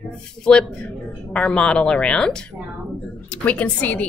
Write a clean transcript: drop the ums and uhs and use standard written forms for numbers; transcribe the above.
Flip our model around. We can see the